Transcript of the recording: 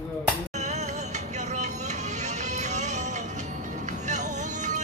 Yaralıyım ya. Ne olur.